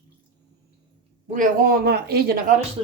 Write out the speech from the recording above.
Buraya kovama iyicene karıştır.